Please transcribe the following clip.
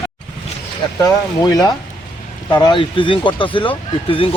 একটা মহিলা, তারা ইভটিজিং করতেছিল, ইভটিজিং।